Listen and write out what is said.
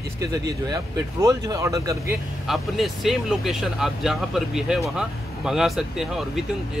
इसके ज़रिए जो है आप पेट्रोल जो है ऑर्डर करके अपने सेम लोकेशन आप जहाँ पर भी है वहाँ मंगा सकते हैं और विद इन